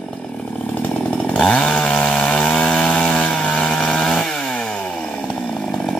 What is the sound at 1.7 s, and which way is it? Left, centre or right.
Chainsaw, centre.